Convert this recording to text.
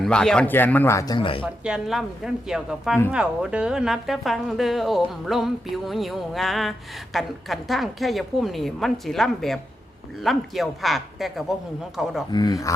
วาดขอนแก่นมันว่าจั่งใด ขอนแก่นลำจังเกี่ยวกับฟังเอาเด้อ นับแต่ฟังเด้อ โอมลมปิวหิวงา คันทางชัยภูมินี่ มันสิลำแบบลำเกี่ยวภาค แต่ก็บ่ฮู้ของเขาดอก